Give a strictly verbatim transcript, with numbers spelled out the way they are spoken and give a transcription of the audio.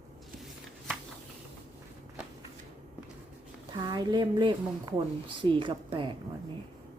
ท้ายเล่มเลขมงคลสี่กับแปดวันนี้